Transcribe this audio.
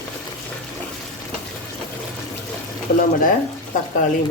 അപ്പോൾ നമ്മുടെ തക്കാളിയും